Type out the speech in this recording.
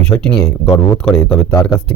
বিষয়টি নিয়ে গর্ববোধ করে, তবে তার কাছ থেকে।